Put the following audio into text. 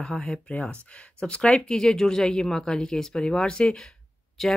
रहा है प्रयास। सब्सक्राइब कीजिए, जुड़ जाइए माँ काली के इस परिवार से। जय।